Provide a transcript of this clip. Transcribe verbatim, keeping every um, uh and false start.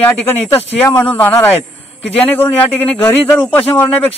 या ठिकाणी इथंच ठिय्या म्हणून राहणार आहेत की जेणेकरून या ठिकाणी घरी जर उपाशी मरण्यापेक्षा.